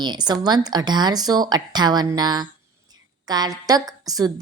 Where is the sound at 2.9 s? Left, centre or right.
Centre.